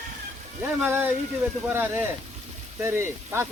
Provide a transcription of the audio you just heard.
ஏன் மேலே யூடியூப் எடுத்து போறாரு, சரி காசு.